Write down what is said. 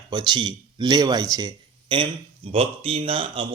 પછી લેવાય છે. એમ ભક્તિના અમુક.